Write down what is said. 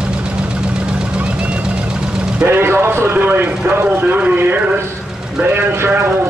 And he's also doing double duty here. This van travels